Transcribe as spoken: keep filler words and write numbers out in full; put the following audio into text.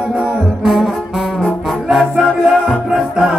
Pagarme lo que les había prestado.